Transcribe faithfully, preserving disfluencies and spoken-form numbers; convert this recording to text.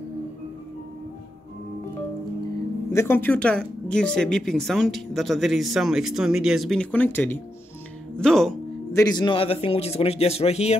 The computer gives a beeping sound that there is some external media has been connected. Though there is no other thing which is connected just right here.